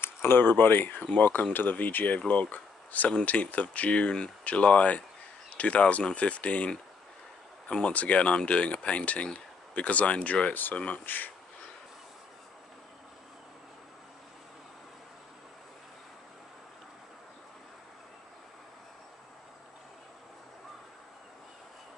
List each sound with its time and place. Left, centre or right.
0.0 s speech: left